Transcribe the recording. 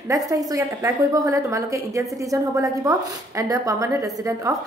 Next আহিছোঁ, ইয়াত apply কৰিব হ'লে তোমালোকে ইণ্ডিয়ান চিটিজেন হ'ব লাগিব and permanent resident of.